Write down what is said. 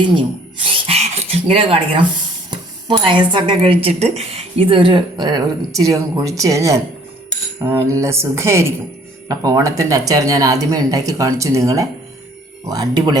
ഇങ്ങനെ കാണിക്കണം. പായസമൊക്കെ കഴിച്ചിട്ട് ഇതൊരു ഇച്ചിരി അങ്ങ് കുഴിച്ച് കഴിഞ്ഞാൽ നല്ല സുഖമായിരിക്കും. അപ്പോൾ ഓണത്തിന്റെ അച്ചാർ ഞാൻ ആദ്യമേ ഉണ്ടാക്കി കാണിച്ചു നിങ്ങളെ. അടിപൊളി.